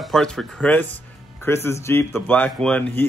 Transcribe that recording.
Parts for Chris's Jeep, the black one. He